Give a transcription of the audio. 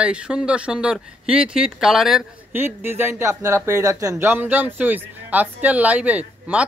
এই সুন্দর সুন্দর হিট হিট কালারের হিট ডিজাইনটা আপনারা পেয়ে যাচ্ছেন জমজম সুইচ আজকের লাইভে।